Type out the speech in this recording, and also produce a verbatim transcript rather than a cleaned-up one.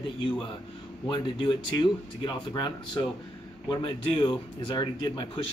That you uh, wanted to do it too, to get off the ground. So what I'm gonna do is I already did my push.